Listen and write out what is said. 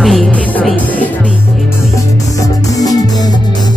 B B B.